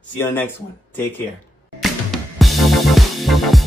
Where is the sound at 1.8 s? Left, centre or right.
Centre.